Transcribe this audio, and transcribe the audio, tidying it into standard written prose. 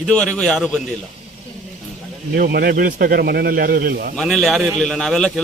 ಇದುವರೆಗೂ ಯಾರೂ ಬಂದಿಲ್ಲ. ನೀವು ಮನೆ ಬೀಳಿಸ್ಬೇಕಾದ್ರೆ ಮನೆಯಲ್ಲಿ ಯಾರು ಇರಲಿಲ್ವಾ? ಮನೇಲಿ ಯಾರು ಇರಲಿಲ್ಲ. ನಾವೆಲ್ಲ.